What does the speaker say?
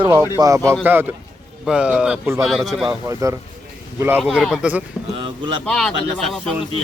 भाव काय होते फुल बाजाराचे भाव दर? गुलाब वगैरे पण तसं? गुलाब 50 60 शेवंती.